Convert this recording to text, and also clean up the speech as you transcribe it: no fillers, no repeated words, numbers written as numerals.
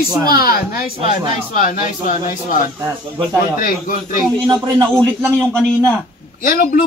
Nice one, nice one, nice one, nice one, nice one. Goal tayo. Goal trade, goal trade. Kung ina pre, naulit lang yung kanina. Yan ang blue.